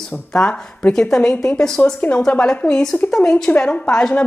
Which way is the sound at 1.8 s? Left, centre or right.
Left.